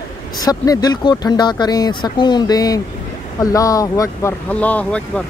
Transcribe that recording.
अपने दिल को ठंडा करें, सुकून दें। अल्लाहु अकबर, अल्लाहु अकबर।